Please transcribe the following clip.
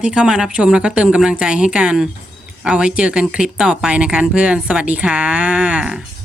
ที่เข้ามารับชมแล้วก็เติมกำลังใจให้กัน เอาไว้เจอกันคลิปต่อไปนะคะเพื่อน สวัสดีค่ะ